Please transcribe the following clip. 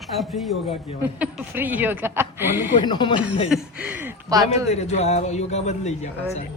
આ ફ્રી યોગા કહેવાય. ફ્રી યોગા. આનું કોઈ નોમ જ નહીં. ગમે તે જો આ યોગા બદલાઈ ગયા પાછા.